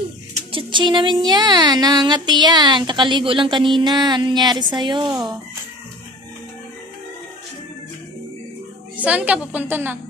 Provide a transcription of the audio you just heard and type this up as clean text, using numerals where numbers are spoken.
Chuchay naman yan. Nangangati yan. Kakaligo lang kanina. Ano nangyari sa'yo? Saan ka pupunta na?